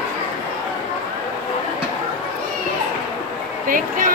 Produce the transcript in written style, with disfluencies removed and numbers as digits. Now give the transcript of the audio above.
Bekle.